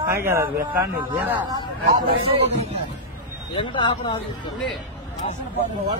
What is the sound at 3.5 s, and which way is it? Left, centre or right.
Speech, centre.